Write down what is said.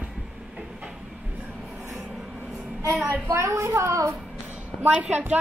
And I finally have Minecraft.